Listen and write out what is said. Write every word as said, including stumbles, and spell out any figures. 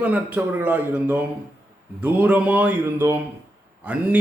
தேவனற்றவர்களாய் இருந்தோம், தூரமாய் இருந்தோம், அந்நிய.